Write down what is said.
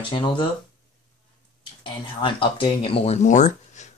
Channel though, and how I'm updating it more and more.